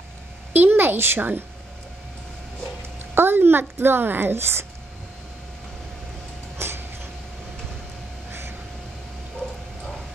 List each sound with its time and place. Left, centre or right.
0.5 s a woman's voice: right
3.2 s speech: right
6.6 s a sound: right
8.3 s vehicle: right